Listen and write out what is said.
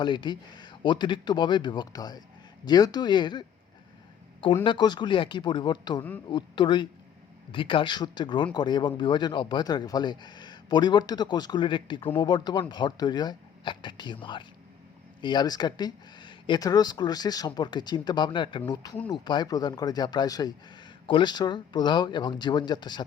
ফলে এটি অতিরিক্তভাবে বিভক্ত হয়। যেহেতু এর কন্যা কোষগুলি একই পরিবর্তন উত্তরাধিকার সূত্রে গ্রহণ করে এবং বিভাজন অব্যাহত রাখে, ফলে পরিবর্তিত কোষগুলির একটি ক্রমবর্ধমান ভর তৈরি হয়, একটা টিউমার। এই আবিষ্কারটি এথেরোস্ক্লেরোসিস সম্পর্কে চিন্তাভাবনার একটা নতুন উপায় প্রদান করে, যা প্রায়শই কোলেস্টেরল, প্রদাহ এবং জীবনযাত্রার সাথে।